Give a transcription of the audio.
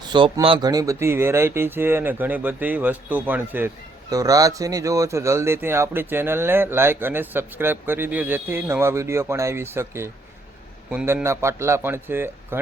શોપમાં ઘણી બધી વેરાયટી છે અને ઘણી બધી વસ્તુ પણ છે. તો રાહ શેની જોવો છો? જલ્દીથી આપણી ચેનલને લાઇક અને સબસ્ક્રાઈબ કરી દો, જેથી નવા વિડીયો પણ આવી શકે. કુંદનના પાટલા પણ છે.